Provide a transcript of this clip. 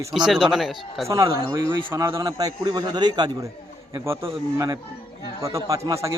কিসের দোকানে কাজ? সোনার দোকানে। ওই সোনার দোকানে প্রায় 20 বছর ধরেই কাজ করে। গত 5 মাস আগে।